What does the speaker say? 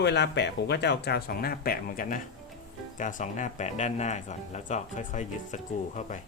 เวลาแปะผมก็จะเอากาวสองหน้าแปะเหมือนกันนะ กาวสองหน้าแปะด้านหน้าก่อน แล้วก็ค่อยๆยึดสกรูเข้าไป